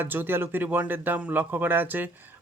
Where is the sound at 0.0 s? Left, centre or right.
Right.